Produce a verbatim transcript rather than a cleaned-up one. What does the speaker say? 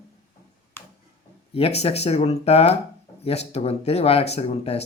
X ಅಕ್ಷದ ಗುಂಟ ಎಷ್ಟು ತೊಗೊತೀರಿ, Y ಅಕ್ಷದ ಗುಂಟ ಎಷ್ಟು.